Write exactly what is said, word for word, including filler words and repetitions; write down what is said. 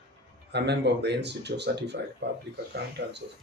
A member of the Institute of Certified Public Accountants of.